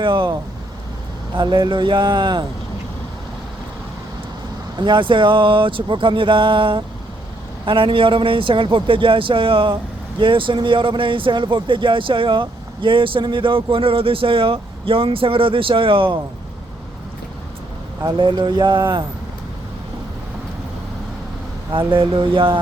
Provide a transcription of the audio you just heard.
할렐루야. 안녕하세요. 축복합니다. 하나님이 여러분의 인생을 복되게 하셔요. 예수님이 여러분의 인생을 복되게 하셔요. 예수님이 더 구원을 얻으셔요. 영생을 얻으셔요. 할렐루야. 할렐루야.